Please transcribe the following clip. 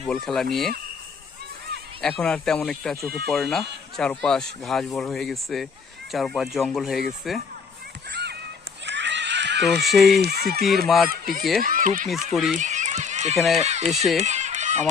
Football খেলা নিয়ে। এখন আর তেমন একটা চোখে পড়ে না, চারপাশ ঘাস বড় হয়ে গেছে, চারপাশ জঙ্গল হয়ে গেছে। তো সেই স্মৃতির মাঠটিকে খুব মিস করি। এখানে এসে।